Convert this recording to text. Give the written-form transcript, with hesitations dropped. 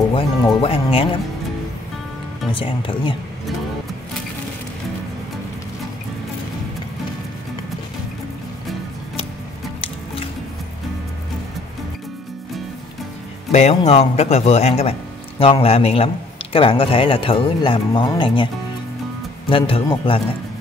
Nguội quá ăn ngán lắm. Mình sẽ ăn thử nha. Béo ngon, rất là vừa ăn các bạn. Ngon lạ miệng lắm. Các bạn có thể là thử làm món này nha. Nên thử một lần á.